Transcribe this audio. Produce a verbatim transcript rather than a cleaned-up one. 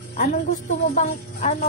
Anong gusto mo bang, ano,